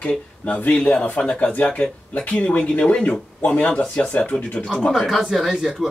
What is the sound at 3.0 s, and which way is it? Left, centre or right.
Speech, left.